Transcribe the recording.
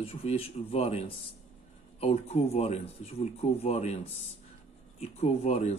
نشوف إيش ال variance أو ال covariance. نشوف ال covariance.